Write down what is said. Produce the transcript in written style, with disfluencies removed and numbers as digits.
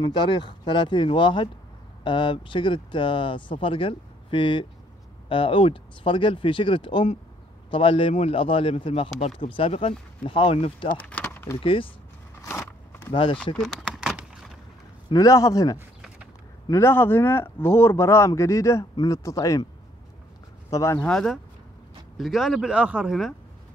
من تاريخ 30/1 شجرة السفرجل في عود سفرجل في شجرة أم طبعا ليمون الأضاليا مثل ما خبرتكم سابقا. نحاول نفتح الكيس بهذا الشكل. نلاحظ هنا ظهور براعم جديدة من التطعيم. طبعا هذا الجانب الآخر هنا.